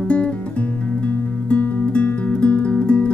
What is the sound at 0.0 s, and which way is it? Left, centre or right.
Music, centre.